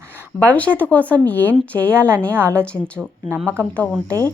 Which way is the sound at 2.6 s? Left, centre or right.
Centre.